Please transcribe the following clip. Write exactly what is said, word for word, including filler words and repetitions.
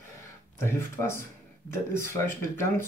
Da hilft was. Das ist vielleicht nicht ganz.